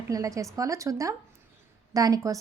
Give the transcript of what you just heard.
ఎలా చేసుకోవాలో చూద్దాం. దానికోసం.